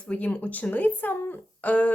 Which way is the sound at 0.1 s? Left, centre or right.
Left.